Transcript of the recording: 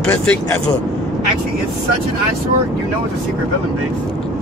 Best thing ever. Actually, it's such an eyesore, you know it's a secret villain base.